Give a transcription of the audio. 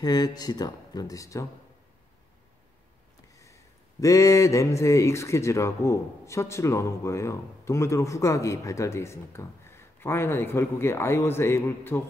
익숙해지다 이런 뜻이죠. 내 냄새에 익숙해지라고 셔츠를 넣어놓은 거예요. 동물들은 후각이 발달되어 있으니까. Finally, 결국에 I was able to.